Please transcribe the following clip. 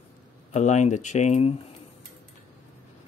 Align the chain.